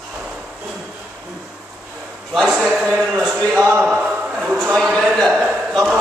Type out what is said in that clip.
Tricep training on a straight arm. Don't try and bend it. Turn.